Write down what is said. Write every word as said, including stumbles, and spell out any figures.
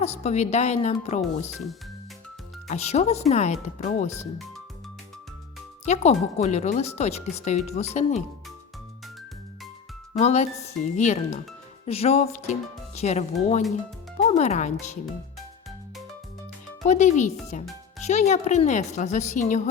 Розповідає нам про осінь. А що ви знаєте про осінь? Якого кольору листочки стають восени? Молодці, вірно, жовті, червоні, помаранчеві. Подивіться, що я принесла з осіннього.